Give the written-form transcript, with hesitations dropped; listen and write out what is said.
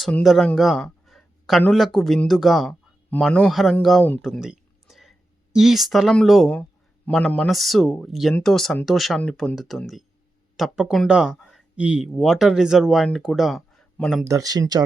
సుందరంగా, కనులకు విందుగా, మనోహరంగా ఉంటుంది. ఈ స్థలంలో మన మనస్సు ఎంతో సంతోషాన్ని పొందుతుంది. తప్పకుండా ఈ వాటర్ రిజర్వాయర్ని కూడా మనం దర్శించాలి.